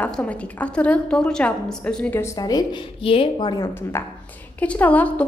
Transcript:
Avtomatik atırıq. Doğru cavabımız özünü göstərir Y variantında. Keçid alaq.